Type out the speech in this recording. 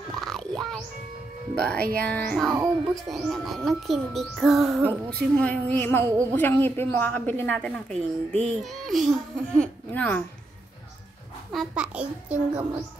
Bayan. Bayan. Mauubos na naman ang candy ko. Ubusin mo yung mauubos ang ngipin mo, kakabili natin ng candy. No. Mapait yung gamot.